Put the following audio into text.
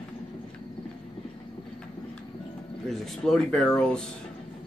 There's explodey barrels.